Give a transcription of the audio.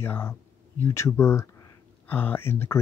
YouTuber in the